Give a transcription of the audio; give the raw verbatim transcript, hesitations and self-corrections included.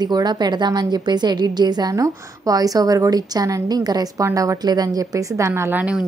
కూడా పెడదామని చెప్పేసి ఎడిట్ చేశాను, వాయిస్ ఓవర్ కూడా ఇచ్చానండి. ఇంకా రెస్పాండ్ అవ్వట్లేదు అని చెప్పేసి దాన్ని అలానే.